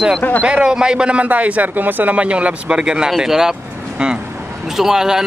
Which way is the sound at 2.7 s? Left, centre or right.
Centre.